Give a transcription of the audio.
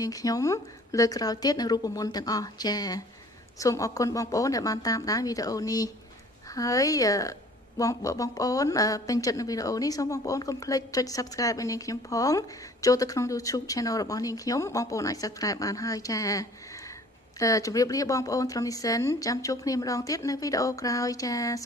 នាងខ្ញុំលើក្រោយទៀតនៅរូបមន្តទាំងអស់ចា។ សូមអរគុណបងប្អូនដែលបានតាមដានវីដេអូនេះហើយបងប្អូនពេញចិត្តនៅវីដេអូនេះសូមបងប្អូនកុំភ្លេចចុច Subscribe ឲ្យនាងខ្ញុំផងចូលទៅក្នុង YouTube Channel របស់នាងខ្ញុំបងប្អូនអាច Subscribe បានហើយចា។ ជម្រាបលាបងប្អូនត្រឹមនេះសិនចាំជួបគ្នាម្ដងទៀតនៅវីដេអូក្រោយចា។